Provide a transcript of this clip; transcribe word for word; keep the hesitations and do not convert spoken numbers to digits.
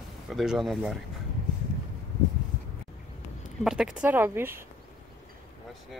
Podejrzana dla ryb. Bartek, co robisz? Właśnie.